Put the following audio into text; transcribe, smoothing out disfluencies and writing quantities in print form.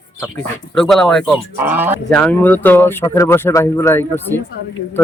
সবকিছু রোগবালা হয় কম। যে আমি মূলত শখের বসে পাখিগুলো করছি। তো।